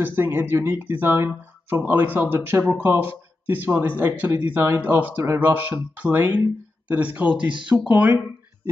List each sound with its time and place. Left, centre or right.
0.0 s speech: right